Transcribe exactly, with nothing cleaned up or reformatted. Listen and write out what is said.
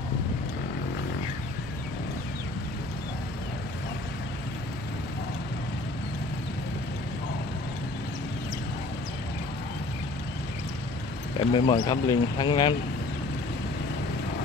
เต็มไปหมดครับลิงทั้งนั้น